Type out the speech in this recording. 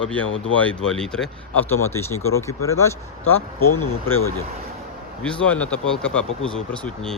Об'ємом 2,2 літри, автоматичній коробці передач та повному приводі. Візуально та по ЛКП по кузову присутні.